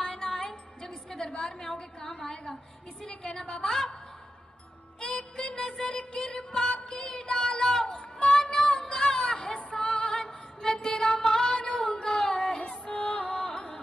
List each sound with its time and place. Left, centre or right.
0.0 s music: left
1.3 s a woman's voice: left
3.0 s music: left
3.6 s a woman's voice: left
5.0 s music: left
7.2 s a sound: left
7.6 s child singing: left
8.8 s a sound: left
9.7 s music: left
10.2 s music: centre; by 11.8 s left
11.9 s a sound: left
12.6 s music: left
13.5 s music: left